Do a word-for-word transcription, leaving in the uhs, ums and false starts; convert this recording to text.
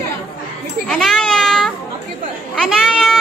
Anaya, Anaya.